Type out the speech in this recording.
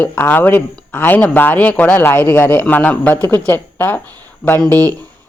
ఆయన భార్య కూడా లాయర్ గారే. మన బతుకు చెట్ట బండి.